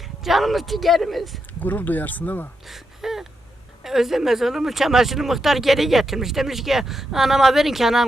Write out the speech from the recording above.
Canımız ciğerimiz. Gurur duyarsın değil mi? Özlemez olur mu? Çamaşırı muhtar geri getirmiş. Demiş ki anama verin ki anam.